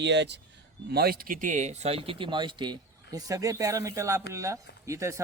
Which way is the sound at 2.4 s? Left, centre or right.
Right.